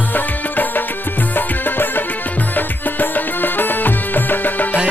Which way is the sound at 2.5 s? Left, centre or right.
Left.